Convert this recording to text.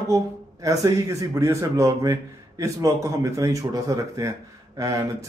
आपको ऐसे ही किसी बढ़िया से ब्लॉग में। इस ब्लॉग को हम इतना ही छोटा सा रखते हैं एंड।